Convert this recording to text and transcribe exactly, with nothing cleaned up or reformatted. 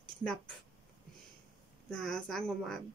knapp, na, sagen wir mal,